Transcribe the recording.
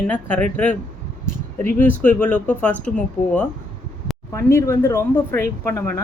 கரெக்டாக reviews கொய்போலோக்கு first முப்புவா. பன்னீர் வந்து ரொம்ப ஃப்ரை பண்ண வேணாம்.